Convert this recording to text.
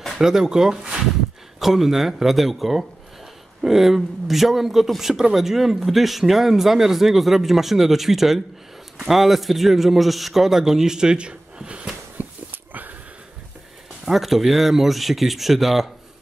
Radełko, konne radełko. Wziąłem go tu, przyprowadziłem, gdyż miałem zamiar z niego zrobić maszynę do ćwiczeń, ale stwierdziłem, że może szkoda go niszczyć. A kto wie, może się kiedyś przyda.